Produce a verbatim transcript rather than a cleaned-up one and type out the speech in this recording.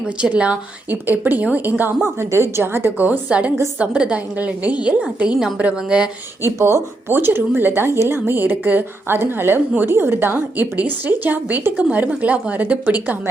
வச்சிடலாம். இப் எப்படியும் எங்க அம்மா வந்து ஜாதகம், சடங்கு சம்பிரதாயங்கள்னு எல்லாத்தையும் நம்புறவங்க. இப்போ பூஜை ரூம்ல தான் எல்லாமே இருக்கு. அதனால முதியோர் தான் இப்படி ஸ்ரீஜா வீட்டுக்கு மருமகளா வர்றது பிடிக்காம.